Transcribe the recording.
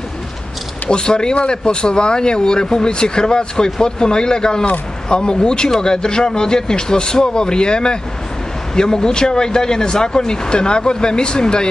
Ostvarivale poslovanje u Republici Hrvatskoj potpuno ilegalno, a omogućilo ga je Državno odvjetništvo svo ovo vrijeme i omogućava i dalje nezakonite nagodbe, mislim da je